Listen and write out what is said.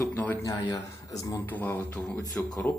Наступного дня я змонтував цю коробку.